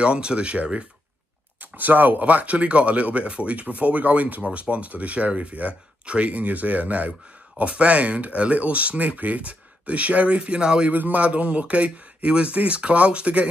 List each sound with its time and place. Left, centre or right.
0.0 s speech: centre
1.6 s speech: right; by 10.9 s centre
10.9 s speech: right